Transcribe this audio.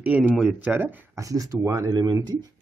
A'n immoo jechaadha at least one element.